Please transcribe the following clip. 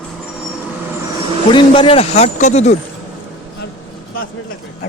হরিণবাড়িয়ার হাট কত দূর? 5 মিনিট লাগবে।